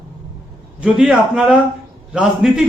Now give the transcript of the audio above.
যদি আপনারা রাজনীতি